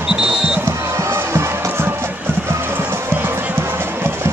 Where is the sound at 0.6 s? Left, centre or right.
Right.